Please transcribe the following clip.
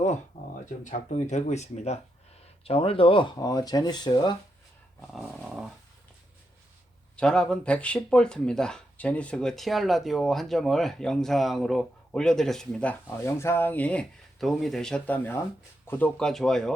지금 작동이 되고 있습니다. 자, 오늘도 제니스 전압은 110V입니다. 제니스 그 TR 라디오 한 점을 영상으로 올려드렸습니다. 영상이 도움이 되셨다면 구독과 좋아요.